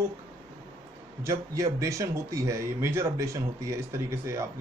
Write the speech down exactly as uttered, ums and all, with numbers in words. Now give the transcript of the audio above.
जब ये अपडेशन होती है, ये मेजर अपडेशन होती है, इस तरीके से आप।